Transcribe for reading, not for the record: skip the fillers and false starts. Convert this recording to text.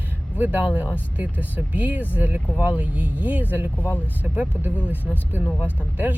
Ви дали остити собі, залікували її, залікували себе, подивились на спину, у вас там теж.